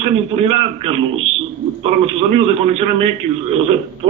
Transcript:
Impunidad, Carlos, para nuestros amigos de Conexión MX, o sea,